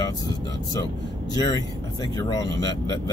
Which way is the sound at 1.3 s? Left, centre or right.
Centre.